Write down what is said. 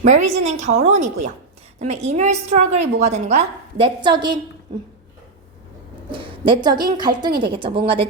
Marriage는 결혼이고요. 그다음에 inner struggle이 뭐가 되는 거야? 내적인 갈등이 되겠죠. 뭔가 내.